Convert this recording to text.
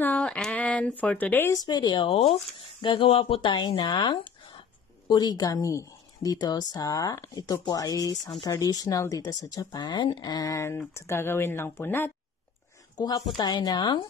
And for today's video, gagawa po tayo ng origami. Ito po ay isang traditional dito sa Japan, and gagawin lang po natin. Kuha po tayo ng